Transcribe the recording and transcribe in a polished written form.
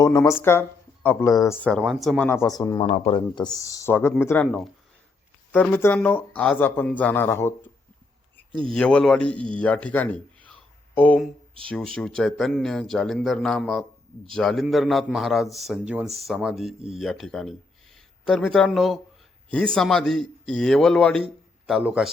हो, नमस्कार. आपलं सर्वांचं मनापासून मनापर्यंत स्वागत मित्रांनो. तर मित्रांनो, आज आपण जाणार आहोत येवलवाडी या ठिकाणी ओम शिव शिव चैतन्य जालिंदरनाथ महाराज संजीवन समाधी या ठिकाणी. तर मित्रांनो, ही समाधी येवलवाडी, तालुका.